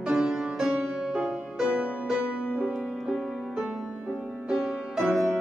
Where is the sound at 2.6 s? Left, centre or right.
Centre.